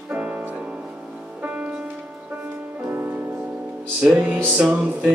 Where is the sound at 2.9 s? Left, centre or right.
Right.